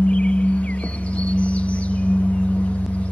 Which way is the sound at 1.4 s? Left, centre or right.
Left.